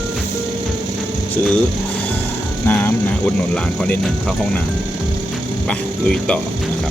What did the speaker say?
ซื้อ น้ำนะอุดหนุนร้านเขานิดหนึ่งเข้าห้องน้ำ ไปลุยต่อนะครับ